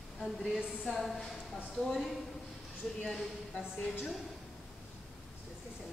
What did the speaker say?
Andressa Pastore, Juliane Baseggio, estou esquecendo.